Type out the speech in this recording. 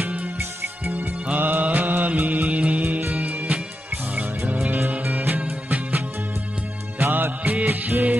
আমি হারা ডাকে সে।